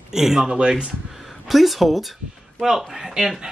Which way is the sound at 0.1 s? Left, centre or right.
Centre.